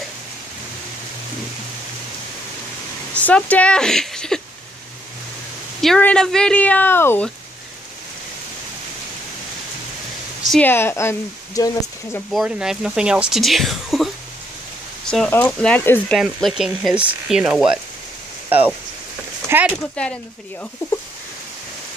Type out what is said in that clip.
Sup, Dad? You're in a video! So yeah, I'm doing this because I'm bored and I have nothing else to do. So, oh, that is Ben licking his you-know-what. Oh. Had to put that in the video.